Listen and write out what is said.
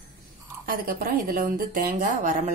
அதுக்கப்புறம் இதில் வந்து தேங்காய், வரமிளகாய்.